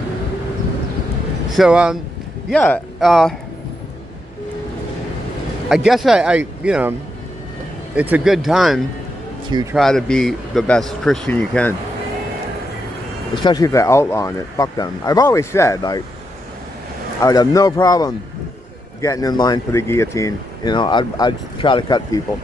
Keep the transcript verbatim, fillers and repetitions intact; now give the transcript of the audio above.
So, um, yeah, uh, I guess I, I, you know, it's a good time to try to be the best Christian you can. Especially if they're outlawing it. Fuck them. I've always said, like, I would have no problem getting in line for the guillotine. You know, I'd, I'd try to cut people.